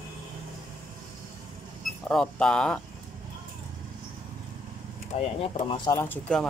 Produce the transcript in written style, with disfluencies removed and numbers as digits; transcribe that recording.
Rotak kayaknya bermasalah juga.